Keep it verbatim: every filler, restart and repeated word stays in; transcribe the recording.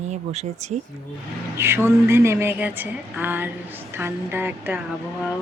নিয়ে বসেছি। সন্ধে নেমে গেছে আর ঠান্ডা একটা আবহাওয়া।